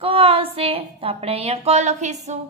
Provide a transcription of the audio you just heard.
ક આવશે, તો આપણે અહીંયા ક લખીશું.